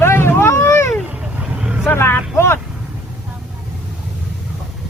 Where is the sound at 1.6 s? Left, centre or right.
Centre.